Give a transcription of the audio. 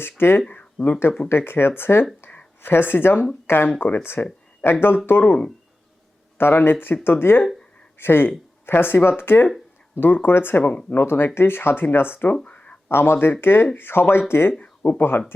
দেশকে লুটে পুটে খেয়েছে, ফ্যাসিজম কায়েম করেছে। একদল তরুণ তারা নেতৃত্ব দিয়ে সেই ফ্যাসিবাদকে দূর করেছে এবং নতুন একটি স্বাধীন রাষ্ট্র আমাদেরকে সবাইকে উপহার।